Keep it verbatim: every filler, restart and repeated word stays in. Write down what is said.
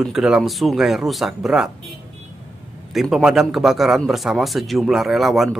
Ke dalam sungai rusak berat. Tim pemadam kebakaran bersama sejumlah relawan.